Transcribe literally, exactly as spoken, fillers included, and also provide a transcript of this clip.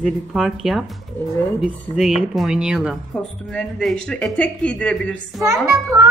Bize bir park yap. Evet. Biz size gelip oynayalım. Kostümlerini değiştir. Etek giydirebilirsin ona. Sen de.